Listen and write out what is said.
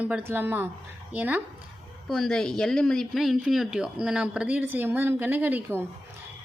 பயன்படுத்தலாமா? ஏன்னா இப்போ இந்த எல்லை மதிப்புனா இன்ஃபினிட்டியோ இங்கே நான் பிரதியீடு செய்யும் போது நமக்கு என்ன கிடைக்கும்?